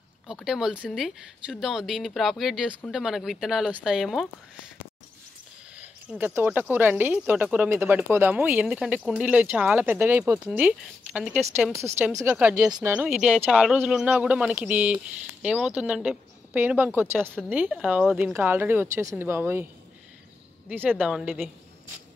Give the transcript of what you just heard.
ఒకటే మొలిసింది. చూద్దాం, దీన్ని ప్రాపగేట్ చేసుకుంటే మనకు విత్తనాలు వస్తాయేమో. ఇంకా తోటకూర అండి, తోటకూర మీద పడిపోదాము. ఎందుకంటే కుండీలో చాలా పెద్దగా అయిపోతుంది, అందుకే స్టెమ్స్గా కట్ చేస్తున్నాను. ఇది చాలా రోజులు ఉన్నా కూడా మనకి ఇది ఏమవుతుందంటే పేను బంక్ వచ్చేస్తుంది. దీనికి ఆల్రెడీ వచ్చేసింది బాబోయ్, తీసేద్దామండి ఇది.